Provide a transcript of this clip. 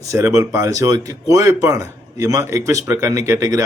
Cerebral palsy હોય કે કોઈ પણ, એમાં 21 પ્રકારની કેટેગરી.